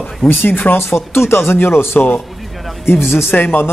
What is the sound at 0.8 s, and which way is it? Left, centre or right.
Speech, left.